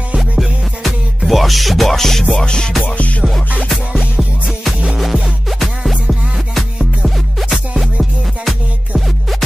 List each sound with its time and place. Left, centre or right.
0.4 s music: centre
2.3 s music: centre
4.9 s music: centre
7.3 s music: centre